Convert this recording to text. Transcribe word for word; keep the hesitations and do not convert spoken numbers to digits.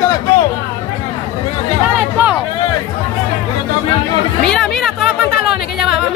Quítale todo. Mira, mira todos los pantalones que llevaba.